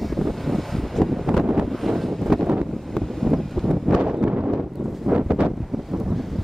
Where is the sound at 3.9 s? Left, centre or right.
Right.